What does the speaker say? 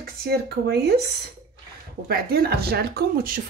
كتير كويس، وبعدين ارجع لكم وتشوفوا.